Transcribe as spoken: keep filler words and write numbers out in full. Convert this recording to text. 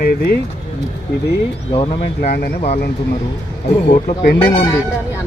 ఇది ఇది government land అని వాళ్ళు అంటున్నారు. అది కోర్టులో పెండింగ్ ఉంది.